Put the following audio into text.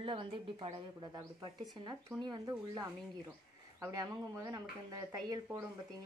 உள்ளே வந்து இப்படி படவே கூடாது. அப்படி பட்டுச்சுன்னா துணி வந்து உள்ளே அமுங்கிரும். அப்படி அமுங்கும் போது நமக்கு இந்த தையல் போடும் பார்த்தீங்களா.